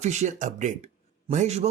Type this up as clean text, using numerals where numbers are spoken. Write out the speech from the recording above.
Official update. Mahesh Babu.